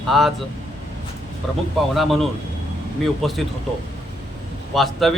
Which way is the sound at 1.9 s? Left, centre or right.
Centre.